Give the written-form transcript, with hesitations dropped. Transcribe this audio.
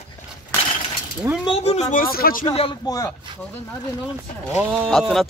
Oğlum ne yapıyorsunuz? Boyası kaç milyarlık boya? Tolga ne yapıyorsun oğlum sen? Atın at.